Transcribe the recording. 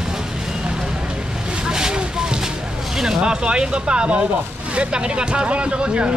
这两包沙英阁百无？你当你共炒沙足好食。